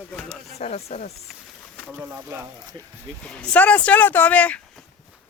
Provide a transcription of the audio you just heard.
સરસ સરસ સરસ. ચલો તો હવે.